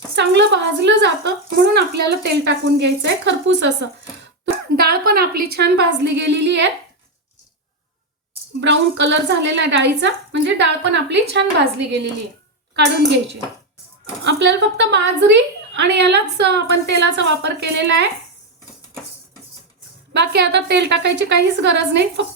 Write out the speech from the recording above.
चांगलं भाजलं जातं म्हणून आपल्याला तेल टाकून घ्यायचं आहे खरपूस असं. डाळ पण आपली छान भाजली गेलेली आहे, ब्राऊन कलर झालेला आहे डाळीचा, म्हणजे डाळ पण आपली छान भाजली गेलेली आहे. काढून घ्यायची. आपल्याला फक्त बाजरी आणि यालाच आपण तेलाचा वापर केलेला आहे, बाकी आता तेल टाकायची काहीच गरज नाही. फक्त.